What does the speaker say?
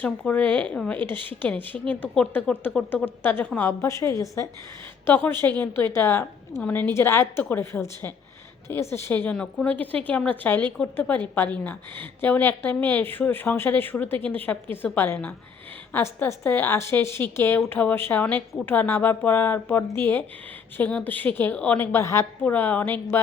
করে এটা শিখেনি। সে কিন্তু করতে করতে করতে করতে তার যখন অভ্যাস হয়ে গেছে, তখন সে কিন্তু এটা মানে নিজের আয়ত্ত করে ফেলছে। ঠিক আছে? সেই জন্য কোনো কিছুই কি আমরা চাইলেই করতে পারি? পারি না। যেমন একটা মেয়ে সংসারের শুরুতে কিন্তু সব কিছু পারে না, আস্তে আস্তে আসে, শিখে, উঠা বসা, অনেক উঠা নামার পড়ার পর দিয়ে সে কিন্তু শিখে, অনেকবার হাত পোড়া, অনেকবার।